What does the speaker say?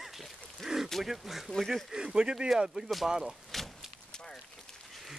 Look at the bottle. Fire.